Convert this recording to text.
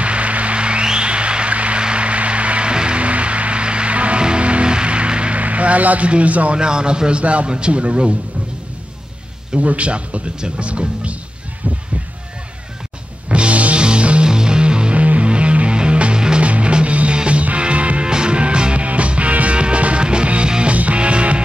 I'd like to do a song now on our first album, Two in a Row, The Workshop of the Telescopes.